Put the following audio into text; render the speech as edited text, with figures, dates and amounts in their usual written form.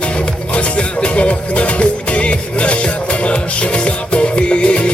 Освятить Бог нам путі, нащадкам нашим заповіт.